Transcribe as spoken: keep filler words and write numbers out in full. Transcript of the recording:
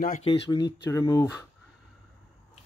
In that case, we need to remove.